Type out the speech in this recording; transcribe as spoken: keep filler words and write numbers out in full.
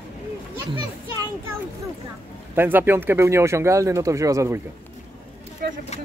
Ja też chciałem kauczuka. Ten za piątkę był nieosiągalny, no to wzięła za dwójkę. Proszę.